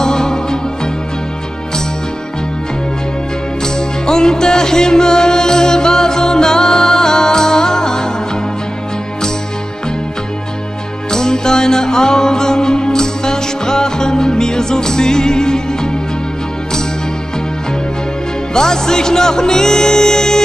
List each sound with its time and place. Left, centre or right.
0.0 s music: centre
3.6 s music: centre
11.1 s music: centre
18.5 s music: centre